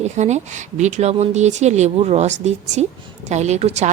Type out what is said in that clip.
এখানে বিট লবণ দিয়েছি, লেবুর রস দিচ্ছি, চাইলে একটু চা।